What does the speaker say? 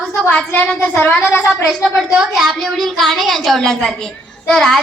पुस्तक वाचल्यानंतर सर्वांनाच असा प्रश्न पडतो की आपले वडील का नाही यांच्या वडिलांसारखे? तर आज.